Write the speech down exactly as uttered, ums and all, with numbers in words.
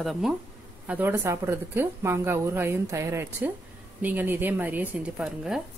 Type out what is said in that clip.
சாதமும் அதோடு சாப்பிட்றதுக்கு மாங்காய் ஊறுகாயும் தயாராகிடுச்சு. நீங்கள் இதே மாதிரியே செஞ்சு பாருங்கள்.